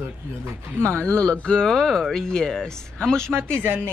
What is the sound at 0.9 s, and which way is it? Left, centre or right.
Speech, left.